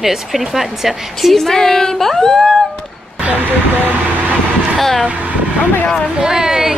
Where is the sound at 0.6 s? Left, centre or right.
Centre.